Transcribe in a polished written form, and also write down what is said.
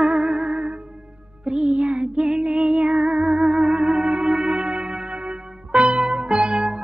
ಪ್ರಿಯ ಗೆಳೆಯ.